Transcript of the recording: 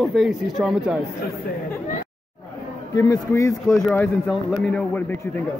Face, he's traumatized. Give him a squeeze, close your eyes, and let me know what it makes you think of.